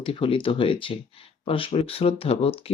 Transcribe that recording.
প্রতিফলিত হয়েছে। পারস্পরিক শ্রদ্ধাবোধ।